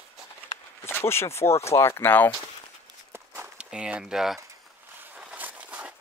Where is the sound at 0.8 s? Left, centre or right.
Left.